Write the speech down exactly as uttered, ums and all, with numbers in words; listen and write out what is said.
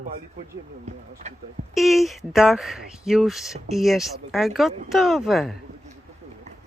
I dach już jest gotowy.